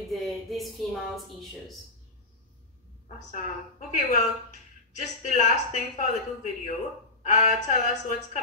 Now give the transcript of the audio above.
These females issues. Awesome. Okay, well, just the last thing for our little video. Tell us what's coming.